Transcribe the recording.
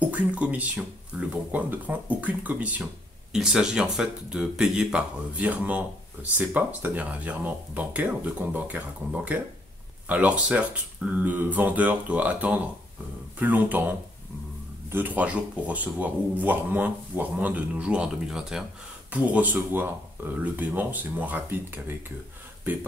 Aucune commission. Leboncoin ne prend aucune commission. Il s'agit en fait de payer par virement SEPA, c'est-à-dire un virement bancaire, de compte bancaire à compte bancaire. Alors certes, le vendeur doit attendre plus longtemps, 2-3 jours pour recevoir, ou voire moins de nos jours en 2021, pour recevoir le paiement. C'est moins rapide qu'avec PayPal.